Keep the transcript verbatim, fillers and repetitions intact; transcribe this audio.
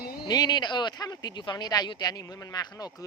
นี่นี่เออถ้ามันติดอยู่ฝั่งนี้ได้อยู่แต่อันนี้เหมือนมันมาข้างนอกเกิน.